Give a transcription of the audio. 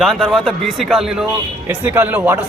దాని తర్వాత బీసీ కాలనీలో, ఎస్సీ కాలనీలో వాటర్.